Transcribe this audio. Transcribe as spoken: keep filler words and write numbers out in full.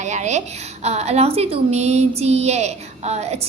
ရတယ်။အာအလောင်းစည်သူမင်းကြီးရဲ့အာအ